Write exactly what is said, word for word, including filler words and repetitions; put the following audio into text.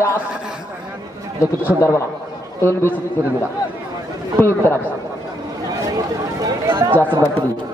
लेकिन सुंदर वाला एलबीसी मिला टीम तरफ से। Jersey number three.